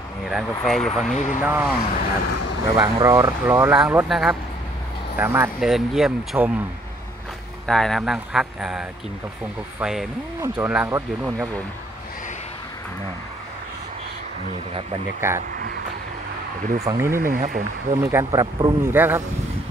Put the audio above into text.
นี่ร้านกาแฟอยู่ฝั่งนี้พี่น้องนะครับระหว่างรอล้างรถนะครับ สามารถเดินเยี่ยมชม ได้นะครับนั่งพักกินกาแฟนู่นโจนล้างรถอยู่นู่นครับผม พี่น้อง นี่นะครับบรรยากาศ เดี๋ยวไปดูฝั่งนี้นิดนึงครับผมเริ่มมีการปรับปรุงอีกแล้วครับ